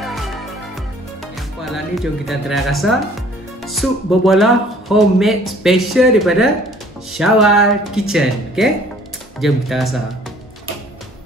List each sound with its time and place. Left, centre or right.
0.0 s music: centre
1.6 s speech: centre